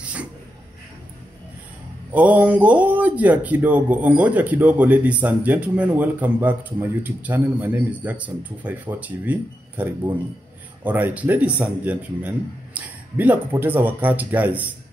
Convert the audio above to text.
Ongoja kidogo, ongoja kidogo, ladies and gentlemen, welcome back to my YouTube channel. My name is Jackson 254 TV. Karibuni. Alright, ladies and gentlemen, bila kupoteza wakati guys,